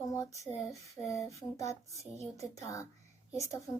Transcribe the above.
Pomocy w Fundacji Judyta. Jest to fundacja.